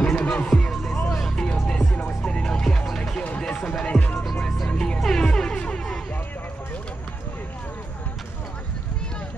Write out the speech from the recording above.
Man, I've been fearless, I feel this. You know I spit it, no cap when I kill this. I'm better hit it with the rest and I'm here.